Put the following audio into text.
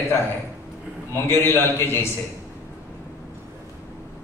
है मुंगेरी लाल के जैसे।